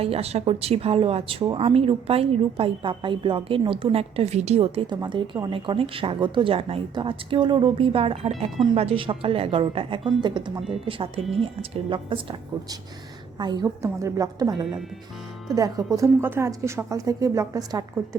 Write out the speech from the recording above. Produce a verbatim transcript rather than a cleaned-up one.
আশা করছি ভালো আছো। আমি রূপাই, রূপাই পাপাই ব্লগে নতুন একটা ভিডিওতে তোমাদেরকে অনেক অনেক স্বাগত জানাই। তো আজকে হলো রবিবার আর এখন বাজে সকাল এগারোটা। এখন থেকে তোমাদেরকে সাথে নিয়ে আজকের ব্লগটা স্টার্ট করছি। I hope তোমাদের ব্লগটা ভালো লাগবে। তো দেখো, প্রথম কথা, আজকে সকাল থেকে ব্লগটা স্টার্ট করতে।